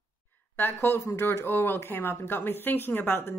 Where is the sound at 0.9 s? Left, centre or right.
Left.